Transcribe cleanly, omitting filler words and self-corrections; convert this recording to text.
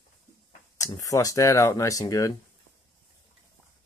And flush that out nice and good.